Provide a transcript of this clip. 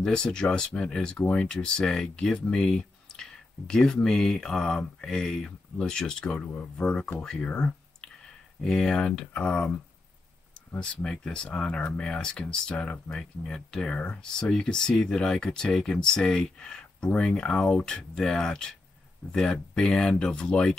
This adjustment is going to say, give me a, let's just go to a vertical here, and let's make this on our mask instead of making it there. So you can see that I could take and say, bring out that band of light.